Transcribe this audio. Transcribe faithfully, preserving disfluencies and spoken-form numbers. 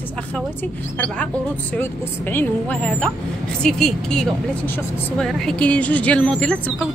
اخواتي أربعة اورو تسعة وسبعين هو هذا أختي، فيه كيلو. بلاتي نشوف التصويره حيت كاينين جوج ديال الموديلات تبقاو.